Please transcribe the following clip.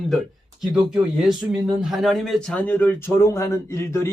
기독교 예수 믿는 하나님의 자녀를 조롱하는 일들이.